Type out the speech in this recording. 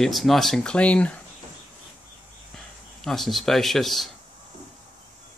It's nice and clean, nice and spacious.